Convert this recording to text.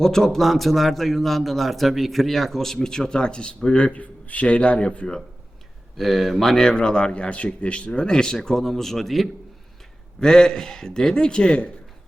O toplantılarda Yunanlılar tabii Kyriakos Mitsotakis büyük şeyler yapıyor. Manevralar gerçekleştiriyor. Neyse, konumuz o değil. Ve dedi ki